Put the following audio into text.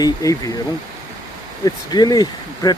এই ভিউ এবং it's really.